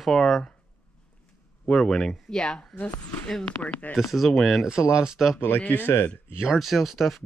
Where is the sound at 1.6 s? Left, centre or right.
Centre.